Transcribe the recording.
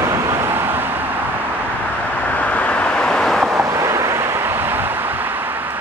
(no speech)